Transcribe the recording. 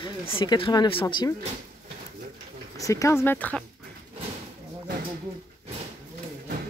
C'est 89 centimes. C'est 15 mètres.